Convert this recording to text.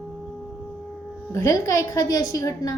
घडेल का एखादी अशी घटना?